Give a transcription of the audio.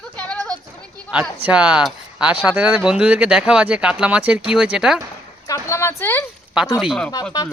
আচ্ছা, আর সাথে সাথে বন্ধুদেরকে দেখাও যে কাতলা মাছের কি হয়েছে। এটা কাতলা মাছের পাতুরি।